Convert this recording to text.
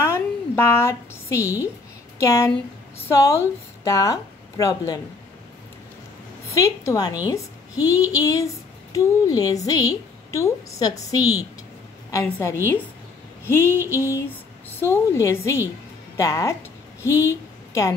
None but she can solve the problem. Fifth one is, he is too lazy to succeed. Answer is, he is so lazy that he cannot.